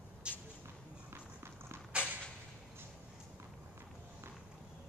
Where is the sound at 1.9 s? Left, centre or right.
Right.